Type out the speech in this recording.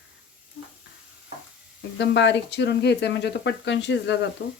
एकदम बारीक चिरून घ्यायचा आहे, म्हणजे तो पटकन शिजला जातो.